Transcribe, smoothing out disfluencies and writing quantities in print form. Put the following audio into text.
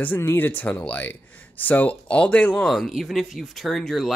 Doesn't need a ton of light. So all day long, even if you've turned your